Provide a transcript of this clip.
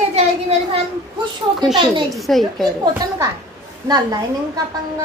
जाएगी मेरी बहन, खुश होकर पहनेगी, सही कह रहे हो। कॉटन का है ना, लाइनिंग का पंगा।